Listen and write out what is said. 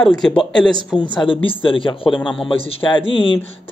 که با LS520 داره که خودمون هم unbox ش کردیم.